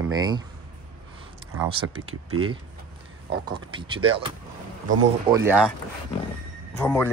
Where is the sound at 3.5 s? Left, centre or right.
Centre.